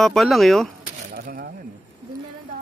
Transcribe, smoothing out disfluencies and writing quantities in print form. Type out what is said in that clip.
Pa lang eh, oh. Lakas ng hangin eh.